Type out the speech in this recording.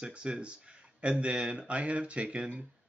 Sixes, and then I have taken